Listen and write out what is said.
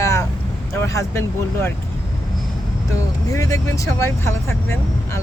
আমার হাজব্যান্ড বললো আর কি। তো ভেবে দেখবেন, সবাই ভালো থাকবেন।